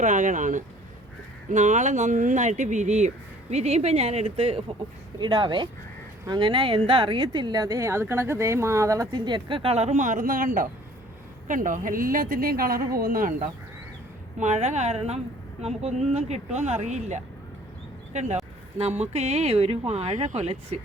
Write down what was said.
ഡ്രാഗണാണ്. നാളെ നന്നായിട്ട് വിരിയും. വിരിയുമ്പോൾ ഞാനെടുത്ത് ഇടാവേ. അങ്ങനെ എന്താ അറിയത്തില്ല. അതേ അത് കണക്ക് ദേ മാതളത്തിന്റെയൊക്കെ കളറ് മാറുന്ന കണ്ടോ? കണ്ടോ, എല്ലാത്തിന്റെയും കളറ് പോകുന്ന കണ്ടോ? മഴ കാരണം നമുക്കൊന്നും കിട്ടുമെന്നറിയില്ല. കണ്ടോ, നമുക്കേ ഒരു വാഴ കൊലച്ച്.